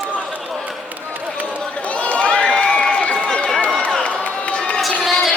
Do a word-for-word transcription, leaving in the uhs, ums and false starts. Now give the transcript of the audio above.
팀.